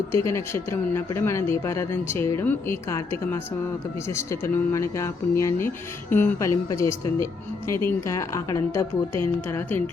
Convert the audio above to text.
కృత్తిక నక్షత్రం ఉన్నప్పుడే మనం దీపారాధన చేయడం ఈ కార్తీక మాసం ఒక విశిష్టతను మనకి ఆ పుణ్యాన్ని ఫలింపజేస్తుంది. అయితే ఇంకా అక్కడంతా పూర్తయిన తర్వాత ఇంట్లో.